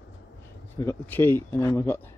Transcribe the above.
So we've got the key, and then we've got